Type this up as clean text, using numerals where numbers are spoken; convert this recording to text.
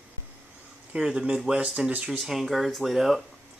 Here are the Midwest Industries handguards laid out.